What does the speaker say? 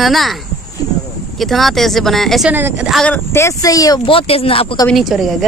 ना, कितना तेज से बनाया ऐसे नहीं, अगर तेज से ये बहुत तेज ना आपको कभी नहीं छोड़ेगा।